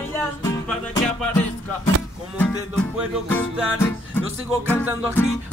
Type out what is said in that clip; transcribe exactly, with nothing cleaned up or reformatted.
Para que aparezca, como te lo puedo contar. Lo sigo cantando aquí.